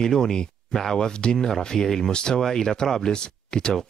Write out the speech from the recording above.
ميلوني مع وفد رفيع المستوى إلى طرابلس. لتوقيع.